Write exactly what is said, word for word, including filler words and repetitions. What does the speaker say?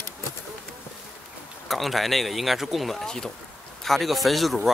刚才那个应该是供暖系统，它这个焚尸炉啊。